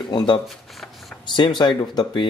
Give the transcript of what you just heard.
On the same side of the page.